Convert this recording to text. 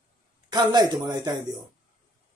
考えてもらいたいんだよ。